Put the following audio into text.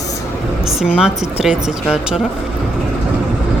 17:30 вечора.